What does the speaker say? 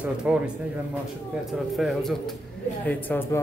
Alatt 30-40 másodperc alatt felhozott 700.